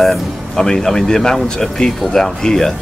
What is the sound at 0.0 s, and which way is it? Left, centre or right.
Speech, centre.